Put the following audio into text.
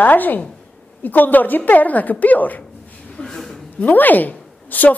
E com dor de perna, que é o pior. Não é? Só.